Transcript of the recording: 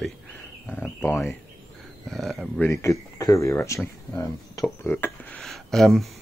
By a really good courier actually, top bloke.